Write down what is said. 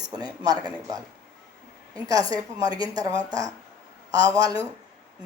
వేసుకుని మరగనివ్వాలి. ఇంకాసేపు మరిగిన తర్వాత ఆవాలు.